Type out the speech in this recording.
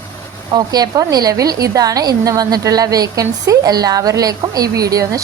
Okay, അപ്പോൾ നിലവിൽ ഇതാണ് ഇന്ന് വന്നിട്ടുള്ള വേക്കൻസി. എല്ലാവരിലേക്കും ഈ വീഡിയോ ഒന്ന്